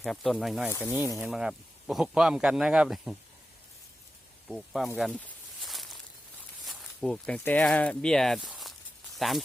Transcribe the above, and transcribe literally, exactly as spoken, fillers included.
ครับต้นน้อยๆก็มีนี่เห็นไหมครับปลูกพร้อมกันนะครับ ปลูกพร้อมกัน ปลูกตั้งแต่เบี้ย สาม